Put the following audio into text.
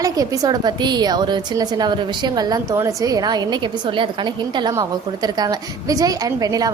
நாளைக்கு எபிசோடை பற்றி ஒரு சின்ன சின்ன ஒரு விஷயங்கள்லாம் தோணுச்சு. ஏன்னா இன்னைக்கு எபிசோட்லேயே அதுக்கான ஹிண்ட் எல்லாம் அவங்க கொடுத்துருக்காங்க. விஜய் அண்ட் வெண்ணிலா.